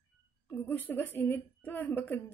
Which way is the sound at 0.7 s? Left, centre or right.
Left.